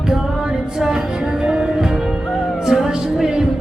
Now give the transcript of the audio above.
ก่อนที่เธอ เธอฉันมี